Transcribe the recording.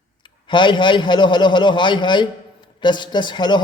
Hi hi hello hello hello hi hi test test hello.